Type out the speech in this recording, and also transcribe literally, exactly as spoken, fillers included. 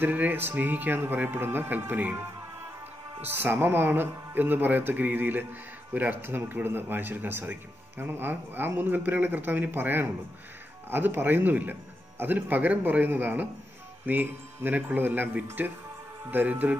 ദരിദ്രരെ സ്നേഹിക്കുക എന്ന് പറയപ്പെടുന്ന കൽപ്പനയും സമമാണ് എന്ന് പറയത്തക്ക രീതിയിൽ ഒരർത്ഥം നമുക്കിവിടുന്ന് വായിച്ചെടുക്കാൻ സാധിക്കും. കാരണം ആ ആ മൂന്ന് കൽപ്പനകളെ കർത്താവിന് പറയാനുള്ളൂ, അത് പറയുന്നുമില്ല. അതിന് പകരം പറയുന്നതാണ് നീ നിനക്കുള്ളതെല്ലാം വിറ്റ് ദരിദ്രർ.